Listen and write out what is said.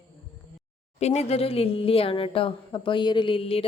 പിന്നെ ഇതൊരു ലില്ലിയാണ് കേട്ടോ. അപ്പോൾ ഈ ഒരു ലില്ലിയുടെ